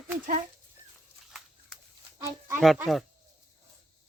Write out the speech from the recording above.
তুই ছাড়। আয়, আয়, ছাড় ছাড়।